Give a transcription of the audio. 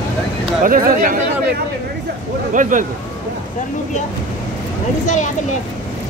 अच्छा सर, यहाँ बस बस। Sir look या रेडी सर, यहाँ पे लेफ्ट।